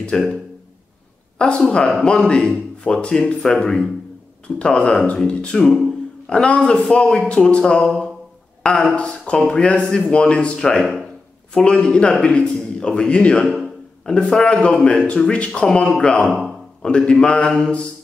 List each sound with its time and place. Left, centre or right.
0.1 s speech: centre
1.4 s a man's voice: centre